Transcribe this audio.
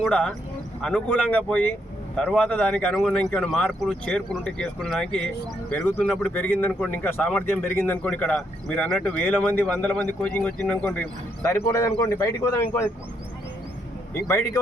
కూడా అనుకూలంగా పోయి తర్వాత దానికి అనుగుణంగా ఇంకేమైనా మార్పులు చేర్పులు ఉంటే చేసుకునడానికి పెరుగుతున్నప్పుడు పెరిగిందనుకోండి, ఇంకా సామర్థ్యం పెరిగిందనుకోండి, ఇక్కడ మీరు అన్నట్టు వేల మంది వందల మంది కోచింగ్ వచ్చిందనుకోండి, సరిపోలేదనుకోండి బయటికి పోదాం, ఇంకో బయటికి.